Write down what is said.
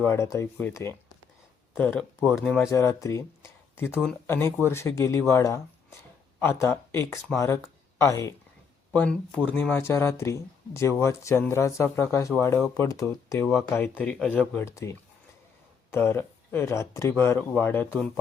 वाड्यात ऐकू येते. तर पौर्णिमाच्या रात्री तिथून अनेक वर्षे गेली, वाडा आता एक स्मारक आहे. पण पौर्णिमाच्या रात्री जेव्हा चंद्राचा प्रकाश वाड्यावर पडतो, तेव्हा काहीतरी अजब घडते. तर रात्रीभर वाड्यातून.